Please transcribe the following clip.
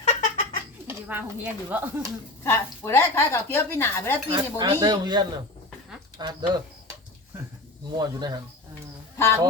สิมาโรงเรียนอยู่บ่ ค่ะบ่ได้ขายข้าวเคี้ยวปีหน้าบ่ได้ปีนี้บ่มี อาเด้อโรงเรียนน่ะ อาเด้อ งัวอยู่ในหัน ฝาก